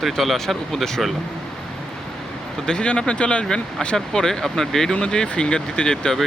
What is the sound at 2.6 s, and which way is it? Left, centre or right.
Speech, left.